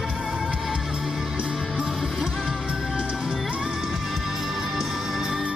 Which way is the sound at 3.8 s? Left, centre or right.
Centre.